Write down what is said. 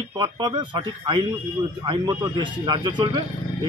পথ পাবে, সঠিক আইন মতো দেশ রাজ্য চলবে।